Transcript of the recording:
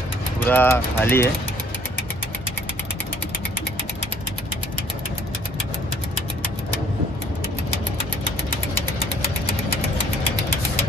पूरा खाली है।